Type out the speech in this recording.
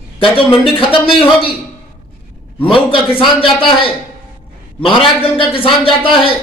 कहते हो मंडी खत्म नहीं होगी। मऊ का किसान जाता है, महाराजगंज का किसान जाता है।